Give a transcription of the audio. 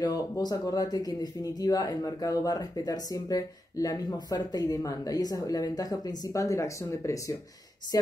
Vos acordate que en definitiva el mercado va a respetar siempre la misma oferta y demanda, y esa es la ventaja principal de la acción de precio. Sea